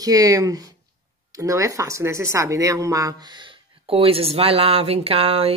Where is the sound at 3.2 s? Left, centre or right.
Right.